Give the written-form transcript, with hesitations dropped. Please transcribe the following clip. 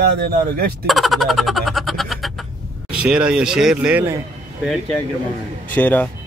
देना और गश्ती भी सजा देना। शेरा ये शेर ले लें। पेट चेक करवाना। शेरा।